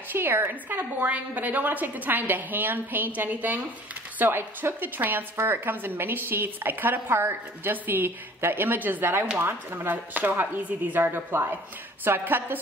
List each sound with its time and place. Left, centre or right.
0.1 s a woman's voice: right